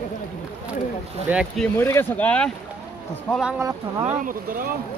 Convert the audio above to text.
Bag কি মরে গেছো গা?